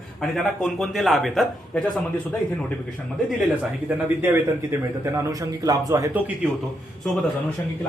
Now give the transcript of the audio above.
आणि त्यांना कोणकोणते लाभ येतात त्याच्या संबंधी सुद्धा इथे नोटिफिकेशनमध्ये दिलेलंच आहे की त्यांना विद्यावेतन किती मिळतं, त्यांना अनुषंगिक लाभ जो आहे तो किती होतो, सोबतच अनुषंगिक.